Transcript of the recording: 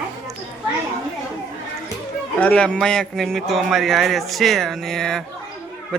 એટલે મયંક ને મિતુ અમારી હારે છે અને.